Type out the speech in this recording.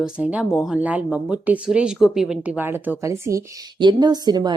అయిన మోహన్ లాల్, మమ్ముట్టి, సురేష్ గోపి వంటి వాళ్లతో కలిసి ఎన్నో సినిమాలు.